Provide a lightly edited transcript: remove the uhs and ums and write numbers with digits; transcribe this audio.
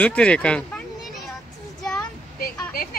Nereye Kaan? Ben nereye oturacağım? Defne.